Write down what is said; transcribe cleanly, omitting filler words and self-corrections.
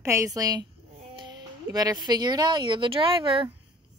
Paisley. You better figure it out. You're the driver.